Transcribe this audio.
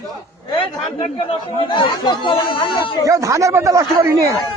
কেউ ধানের মধ্যে নষ্ট করিনি।